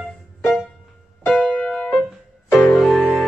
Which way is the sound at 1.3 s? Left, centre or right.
Centre.